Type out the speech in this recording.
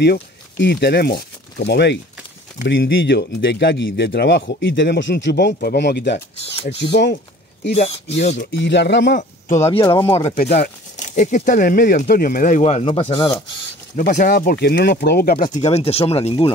Y tenemos, como veis, brindillo de caqui de trabajo y tenemos un chupón, pues vamos a quitar el chupón y el otro. Y la rama todavía la vamos a respetar. Es que está en el medio, Antonio, me da igual, no pasa nada. No pasa nada porque no nos provoca prácticamente sombra ninguna.